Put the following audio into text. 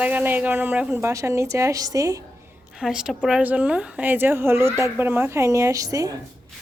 জায়গা নেই, এই কারণে আমরা এখন বাসার নিচে আসছি হাঁসটা পোড়ার জন্য। এই যে হলুদ একবার মাখায় নিয়ে আসছি।